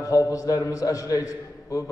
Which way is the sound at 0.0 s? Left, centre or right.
Left.